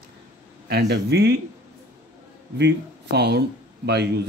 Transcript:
And the V we found by using.